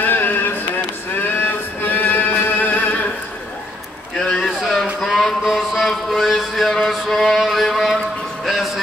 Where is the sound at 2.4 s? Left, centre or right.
Left.